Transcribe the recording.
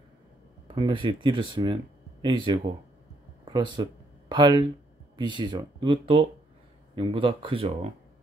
판별식 D를 쓰면 A제곱 플러스 8BC죠. 이것도 0보다 크죠.